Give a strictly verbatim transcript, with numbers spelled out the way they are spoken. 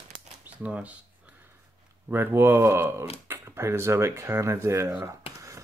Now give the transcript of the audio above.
It's nice. Red Warg, Paleozoic Canada.